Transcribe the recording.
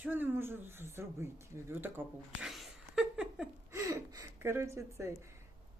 Чого не можу зробити? Отака виходить. Коротше, цей.